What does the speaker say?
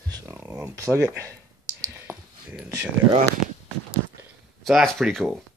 So I'll unplug it and shut it off. So that's pretty cool.